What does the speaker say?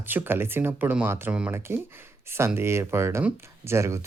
అచ్చు కలిసినప్పుడు మాత్రమే మనకి సంధి ఏర్పడడం జరుగుతుంది.